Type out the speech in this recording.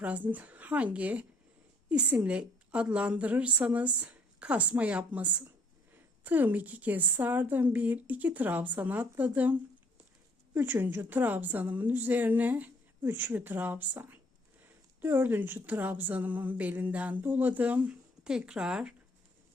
Hangi isimle adlandırırsanız kasma yapmasın. Tığımı iki kez sardım. 1 2 trabzan atladım. Üçüncü trabzanımın üzerine üçlü trabzan. Dördüncü trabzanımın belinden doladım. Tekrar.